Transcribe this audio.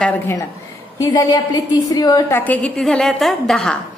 घेणं. ही झाली आपली तिसरी ओळ. टाके किती झाले आता? 10.